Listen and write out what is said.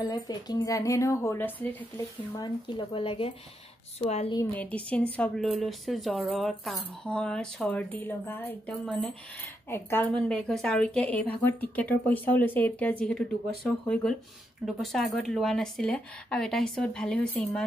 Packing জানে ন, সৰু ল'ৰা ছোৱালী থাকিলে কিমান কি ল'ব লাগে। ছোৱালী মেডিচিন চব লৈ লৈছোঁ, জ্বৰৰ, কাহৰ, চৰ্দি লগা, একদম মানে এগালমান বেগ হৈছে। আৰু এতিয়া এই ভাগৰ টিকেটৰ পইচাও লৈছে এতিয়া, যিহেতু 2 বছৰ হৈ গ'ল, 2 বছৰ আগত লোৱা নাছিলে। আৰু এটা হিচাপত ভালেই হৈছে ইমান।